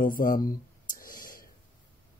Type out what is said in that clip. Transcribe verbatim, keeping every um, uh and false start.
Of um,